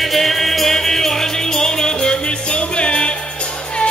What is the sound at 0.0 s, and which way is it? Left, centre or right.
Music, centre.